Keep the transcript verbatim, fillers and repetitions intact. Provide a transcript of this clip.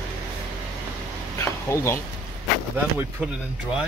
Hold on. And then we put it in dry.